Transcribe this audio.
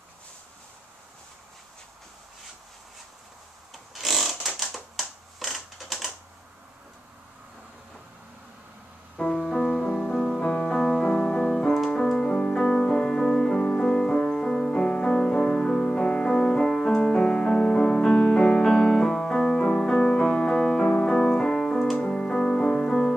(no speech)